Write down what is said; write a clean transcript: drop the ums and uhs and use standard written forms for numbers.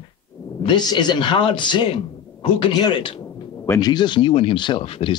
This is an hard saying. Who can hear it? When Jesus knew in himself that his